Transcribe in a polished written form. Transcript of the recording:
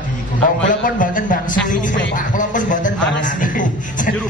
Wong kula pun mboten bangsul niku lho, Pak. Kula pun mboten bahas niku.